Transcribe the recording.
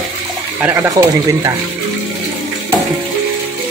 Ara kadako 50.